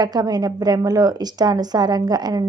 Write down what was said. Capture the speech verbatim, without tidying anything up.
రకమైన భ్రమలో ఇష్టానుసారంగా ఆయన.